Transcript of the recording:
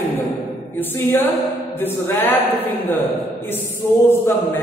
Finger. You see here, this wrapped finger, it shows the